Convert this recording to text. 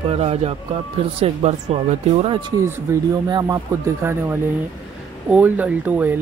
पर आज आपका फिर से एक बार स्वागत है। और आज की इस वीडियो में हम आपको दिखाने वाले हैं ओल्ड अल्टो।